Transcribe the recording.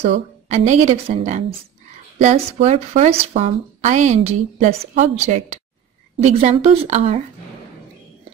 So a negative sentence plus verb first form ing plus object. The examples are: